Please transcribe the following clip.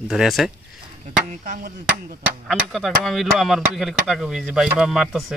ধরে আছে। আমি কথা কম, আমি লো আমার, তুই খালি কথা কবি যে ভাই বা মারতাছে।